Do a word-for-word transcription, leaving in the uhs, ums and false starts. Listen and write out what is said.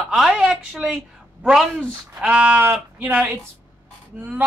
I actually, bronze, uh, you know, it's not.